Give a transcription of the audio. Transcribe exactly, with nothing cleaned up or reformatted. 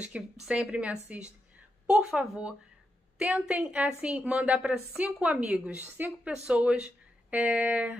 Que sempre me assistem, por favor, tentem, assim, mandar para cinco amigos, cinco pessoas, é,